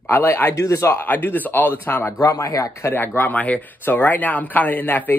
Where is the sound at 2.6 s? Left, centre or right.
Left.